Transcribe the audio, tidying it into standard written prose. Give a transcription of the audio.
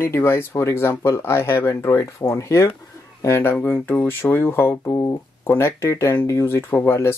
Device, for example, I have Android phone here and I'm going to show you how to connect it and use it for wireless.